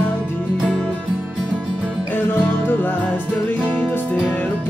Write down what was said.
You and all the lies that lead us there.